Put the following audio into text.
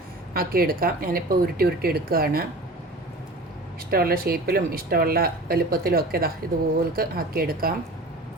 ആക്കിയെടുക്കാം. ഞാനിപ്പോൾ ഉരുട്ടി ഉരുട്ടി എടുക്കുകയാണ്. ഇഷ്ടമുള്ള ഷേപ്പിലും ഇഷ്ടമുള്ള വലുപ്പത്തിലും ഒക്കെ ഇതുപോലൊക്കെ ആക്കിയെടുക്കാം.